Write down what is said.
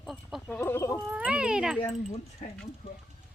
โอ้ยนะ เรียนหมุนใส่หมุนขวา